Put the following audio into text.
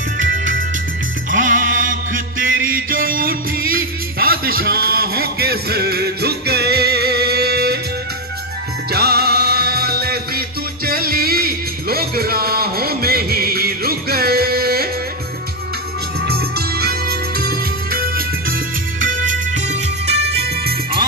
आंख तेरी जो उठी, बादशाहों के सर झुक गए। चाल ऐसी तू चली, लोग राहों में ही रुक गए।